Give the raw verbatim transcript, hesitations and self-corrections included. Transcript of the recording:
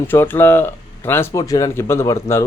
చోట్ల ట్రాన్స్పోర్ట్ చేయడానికి ఇబ్బంది పడుతున్నారు.